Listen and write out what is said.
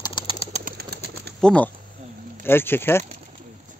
Bu mu? Aynen. Erkek he? Evet.